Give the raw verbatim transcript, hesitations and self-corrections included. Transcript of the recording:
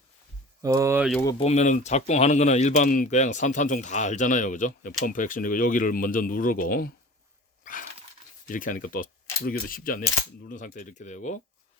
어, 요거 보면은 작동하는 거는 일반 그냥 산탄총 다 알잖아요. 그죠? 펌프 액션이고 여기를 먼저 누르고 이렇게 하니까 또 누르기도 쉽지 않네요. 누른 상태 이렇게 되고.